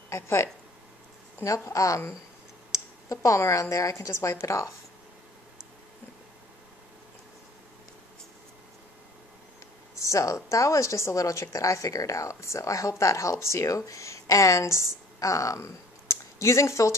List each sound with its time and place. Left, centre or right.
0.1 s speech: left
1.7 s a woman's voice: left
9.9 s a woman's voice: left